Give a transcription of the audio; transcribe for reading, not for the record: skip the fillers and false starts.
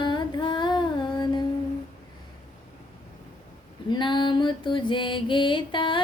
नाम तुझे घेता.